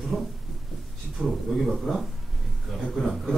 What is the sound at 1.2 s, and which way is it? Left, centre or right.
A man's voice, centre.